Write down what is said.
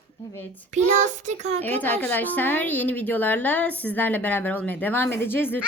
Evet. Plastik arkadaşlar. Evet arkadaşlar, yeni videolarla sizlerle beraber olmaya devam edeceğiz. Lütfen.